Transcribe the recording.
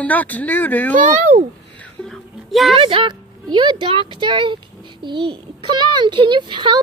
Not Noo-Noo. Pooh! Yes? You're a doctor. Come on, can you help?